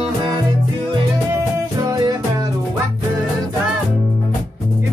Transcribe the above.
How to do it, show you how to walk the dog.